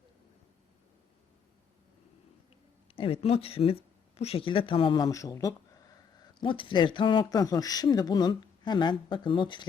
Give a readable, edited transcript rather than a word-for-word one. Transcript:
Evet, motifimiz bu şekilde tamamlamış olduk. Motifleri tamamladıktan sonra şimdi bunun hemen bakın motifleri.